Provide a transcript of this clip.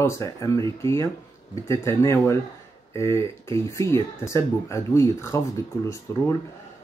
دراسة أمريكية بتتناول كيفية تسبب أدوية خفض الكوليسترول.